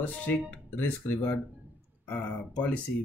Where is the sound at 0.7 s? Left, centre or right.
Left.